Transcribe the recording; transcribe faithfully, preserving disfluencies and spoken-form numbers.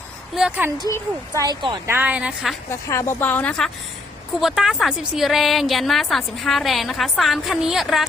เลือกคันที่ถูกใจก่อนได้นะคะ ราคาเบาๆนะคะ คูโบต้า สามสิบสี่ แรง ยันมา สามสิบห้า แรงนะคะ สาม คันนี้รา